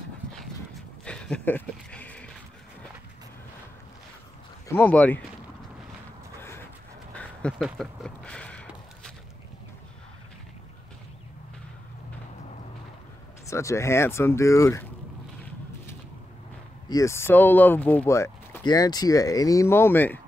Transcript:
Come on, buddy. Such a handsome dude. He is so lovable, but guarantee you at any moment